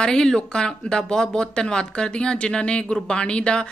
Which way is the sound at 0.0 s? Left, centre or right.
Centre.